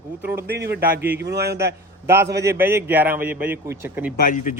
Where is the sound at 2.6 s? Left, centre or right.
Centre.